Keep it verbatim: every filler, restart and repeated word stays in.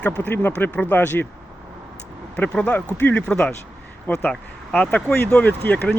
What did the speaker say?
Потрібна при продажі, при прода... купівлі-продажі. Отак. А такої довідки, як раніше,